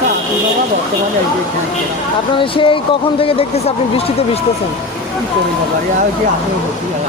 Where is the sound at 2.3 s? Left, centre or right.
Centre.